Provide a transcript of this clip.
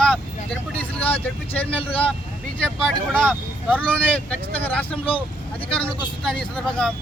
జడ్పీటీసీలుగా, ZP చైర్మన్లుగా BJP party కూడా త్వరలోనే ఖచ్చితంగా రాష్ట్రంలో అధికారంలోకి వస్తుందని ఈ సందర్భంగా.